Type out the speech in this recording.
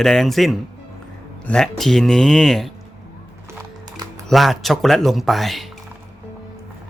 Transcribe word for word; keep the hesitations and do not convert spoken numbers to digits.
ดๆทั้งสิ้น และทีนี้ ราดช็อกโกแลตลงไป